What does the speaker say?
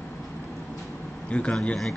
ឬក៏យើងអាច